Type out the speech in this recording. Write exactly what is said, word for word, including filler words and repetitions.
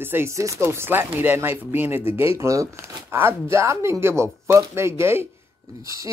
To say Cisco slapped me that night for being at the gay club. I, I didn't give a fuck they gay. Shit.